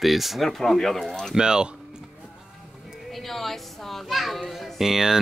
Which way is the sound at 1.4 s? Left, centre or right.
Centre.